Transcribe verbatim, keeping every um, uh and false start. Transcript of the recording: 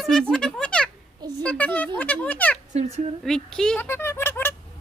Vicky.